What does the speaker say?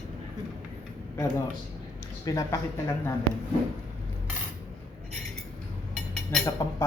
Pero pinapakita lang namin nasa Pampanga.